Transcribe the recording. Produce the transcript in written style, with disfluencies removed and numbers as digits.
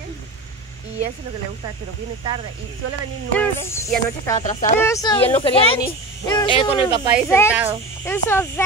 Y eso es lo que le gusta, pero viene tarde. Y suele venir 9 y anoche estaba atrasado. Y él no quería venir. Él con el papá ahí sentado. There's a.